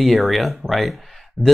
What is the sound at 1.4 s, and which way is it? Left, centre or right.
Speech, right.